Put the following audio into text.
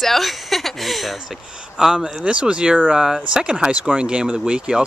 So fantastic. This was your second high-scoring game of the week. You